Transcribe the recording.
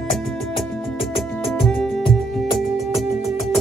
(no speech)